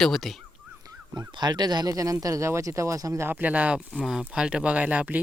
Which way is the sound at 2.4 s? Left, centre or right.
Right.